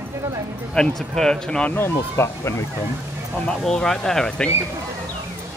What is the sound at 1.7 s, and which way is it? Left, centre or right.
Speech, left.